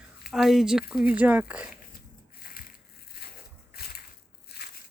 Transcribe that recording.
Ayıcık uyuyacak.